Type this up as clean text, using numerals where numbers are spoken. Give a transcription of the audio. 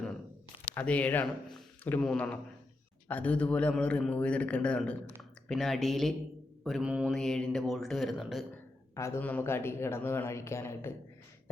അത് 7ആണ്, ഒരു 3 എണ്ണം. അതും ഇതുപോലെ നമ്മൾ റിമൂവ് ചെയ്തെടുക്കേണ്ടതുണ്ട്. പിന്നെ അടിയിൽ ഒരു 3 7-ന്റെ ബോൾട്ട് വരുന്നുണ്ട്. അതും നമുക്ക് അടി കിടന്ന് വേണം അഴിക്കാനായിട്ട്.